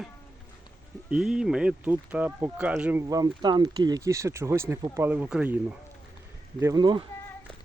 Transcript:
І ми тут покажемо вам танки, які ще чогось не попали в Україну. Дивно.